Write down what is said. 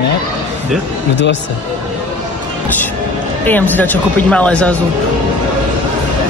Ne? Kde? V Dose. Idem si dačo kúpiť malé za zub.